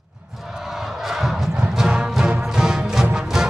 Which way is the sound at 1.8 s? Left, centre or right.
Centre.